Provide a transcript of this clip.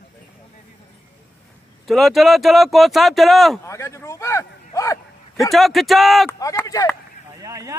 चलो चलो चलो कोच साहब चलो। आ गया जगरूप। खिंचो खिंचो। आ गया पीछे।